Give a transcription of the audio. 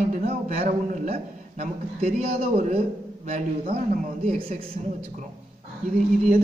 பாயிண்ட்னா வேறு ஒன்றும் இல்லை, நமக்கு தெரியாத ஒரு வேல்யூ தான் நம்ம வந்து எக்ஸ்எக்ஸ்ன்னு வச்சுக்கிறோம். இது எது?